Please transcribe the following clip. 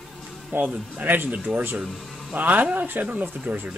Well, I imagine the doors are... Well, I don't know if the doors are